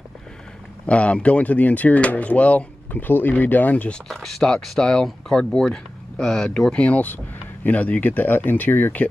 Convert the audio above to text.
Go into the interior as well, completely redone, just stock style cardboard door panels. You know, you get the interior kit.